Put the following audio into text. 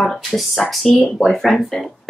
The Sexy Boyfriend Fit.